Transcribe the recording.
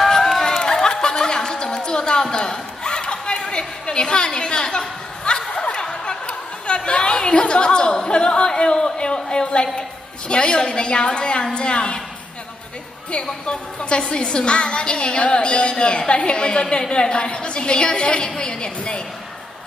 他们俩是怎么做到的？你看，你看， เธอต้องเอาเอวเอวเอว like 你要用你的腰这样这样。再试一次吗？พี่เฮง要低一点。 แต่เฮงมันจะเหนื่อยๆหน่อย 就是เฮง会有点累。